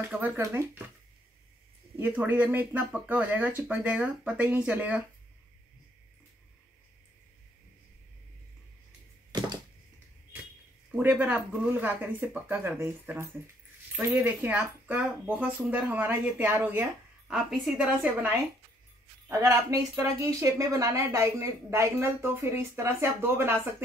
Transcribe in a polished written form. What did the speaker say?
Cover कर दें। ये थोड़ी देर में इतना पक्का हो जाएगा, चिपक जाएगा, पता ही नहीं चलेगा। पूरे पर आप ग्लू लगाकर इसे पक्का कर दें इस तरह से। तो ये देखें आपका बहुत सुंदर हमारा ये तैयार हो गया। आप इसी तरह से बनाएं। अगर आपने इस तरह की शेप में बनाना है डायगनल, तो फिर इस तरह से आप दो बना सकते हैं।